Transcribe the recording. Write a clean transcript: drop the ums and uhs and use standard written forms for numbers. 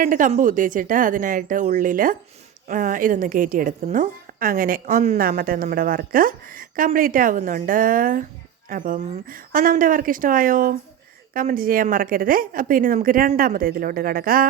രണ്ട് കമ്പ് കുത്തി വെച്ചിട്ട് അതിനായിട്ട് ഉള്ളിൽ ഇതൊന്ന് കയറ്റിയെടുക്കുന്നു. അങ്ങനെ ഒന്നാമത്തെ നമ്മുടെ വർക്ക് കംപ്ലീറ്റ് ആവുന്നുണ്ട്. അപ്പം ഒന്നാമത്തെ വർക്ക് ഇഷ്ടമായോ? കമൻറ്റ് ചെയ്യാൻ മറക്കരുത്. അപ്പോൾ ഇനി നമുക്ക് രണ്ടാമത്തെ ഇതിലോട്ട് കടക്കാം.